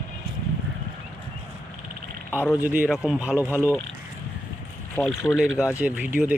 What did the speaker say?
আরও যদি এরকম ভালো ভালো ফল ফুলের গাছের ভিডিও।